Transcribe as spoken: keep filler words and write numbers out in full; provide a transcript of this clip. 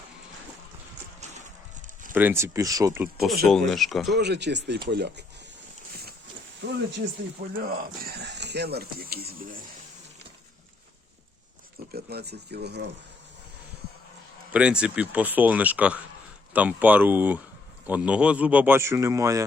В принципі, що тут по солнишках? Тоже чистий поляк. Тоже чистий поляк. Хенард якийсь, блядь. сто п'ятнадцять кілограм. В принципі, по солнишках там пару одного зуба бачу немає.